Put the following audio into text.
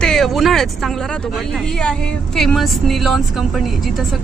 ते उन्हाळ्यात चांगला राहतो. पण ही आहे फेमस निलॉन्स कंपनी, जिथं.